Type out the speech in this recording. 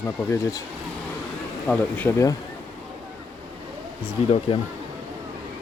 Można powiedzieć, ale u siebie z widokiem.